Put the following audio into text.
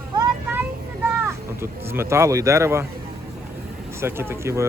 Ну, тут з металу і дерева. Всякі такі.